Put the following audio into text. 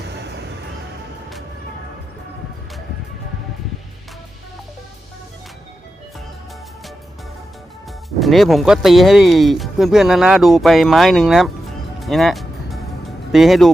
อันนี้ผมก็ตีให้เพื่อนๆนะดูไปไม้หนึ่งนะครับ นี่นะ ตีให้ดู